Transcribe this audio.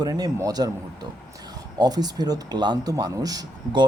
করে নেয় মজার মুহূর্ত। অফিস ফেরত ক্লান্ত মানুষ।